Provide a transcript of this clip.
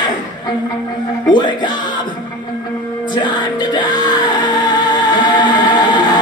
Wake up! Time to die!